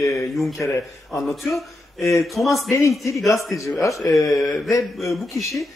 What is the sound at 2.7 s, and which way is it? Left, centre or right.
Speech, left.